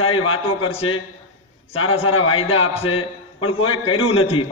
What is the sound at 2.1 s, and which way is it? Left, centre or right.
Speech, left.